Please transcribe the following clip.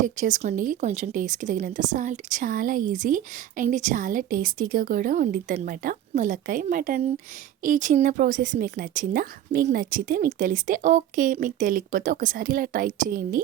Check చేసుకోండి. కొంచెం టేస్ట్కి తగినంత సాల్ట్. చాలా ఈజీ అండ్ చాలా టేస్టీగా కూడా ఉండిద్ది అనమాట ములక్కాయ మటన్. ఈ చిన్న ప్రాసెస్ మీకు నచ్చిందా? మీకు నచ్చితే, మీకు తెలిస్తే ఓకే, మీకు తెలియకపోతే ఒకసారి ఇలా ట్రై చేయండి.